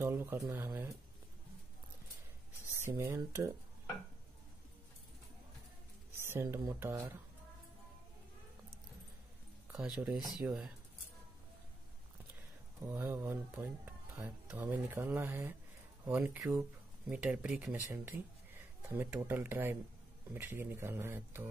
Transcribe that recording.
Solve करना है हमें cement sand mortar का जो रेशियो है वो है 1.5। तो हमें निकालना है 1 cube metre brick masonry, तो हमें total dry material निकालना है। तो।